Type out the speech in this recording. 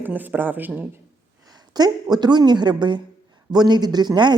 Не справжній. Це отруйні гриби. Вони відрізняються.